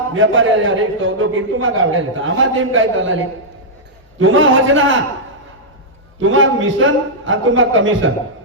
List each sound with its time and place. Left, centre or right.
0.1 s a man's voice: right
6.1 s a man's voice: right